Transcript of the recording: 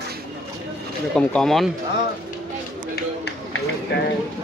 এরকম কমন।